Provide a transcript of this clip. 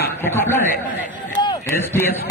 मुकाबला है। STS।